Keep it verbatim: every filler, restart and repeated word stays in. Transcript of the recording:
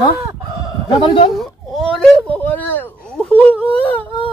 যা তাড়াতাড়ি চল। ওরে বাবা রে।